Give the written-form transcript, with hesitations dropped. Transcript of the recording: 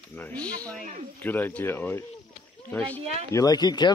Nice. Good idea, Oi. Nice. You like it, Kevin?